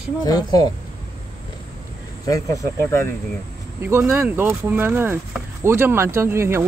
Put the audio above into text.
심하다. 제일 커. 제일 컸어, 꼬다리 중에. 이거는 너 보면은 5점 만점 중에 그냥.